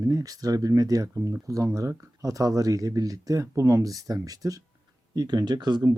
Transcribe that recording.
Yakıştırabilme diyagramını kullanarak hataları ile birlikte bulmamız istenmiştir. İlk önce kızgın